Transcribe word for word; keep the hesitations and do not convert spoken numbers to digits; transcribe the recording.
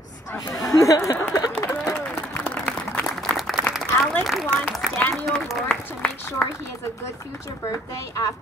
Alec wants Danny O'Rourke to make sure he has a good future birthday after.